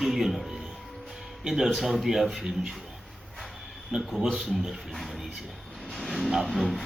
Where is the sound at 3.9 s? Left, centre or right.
Centre.